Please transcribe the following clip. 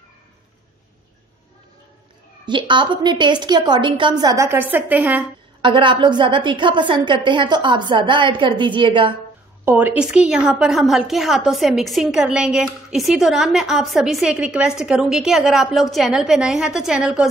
ये आप अपने टेस्ट के अकॉर्डिंग कम ज्यादा कर सकते हैं। अगर आप लोग ज्यादा तीखा पसंद करते हैं तो आप ज्यादा ऐड कर दीजिएगा। और इसकी यहाँ पर हम हल्के हाथों से मिक्सिंग कर लेंगे। इसी दौरान मैं आप सभी से एक रिक्वेस्ट करूंगी कि अगर आप लोग चैनल पे नए हैं तो चैनल को